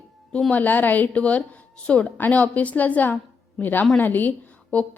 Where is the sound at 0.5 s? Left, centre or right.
Left.